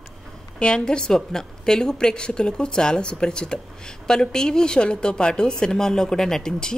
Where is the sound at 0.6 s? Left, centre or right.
Centre.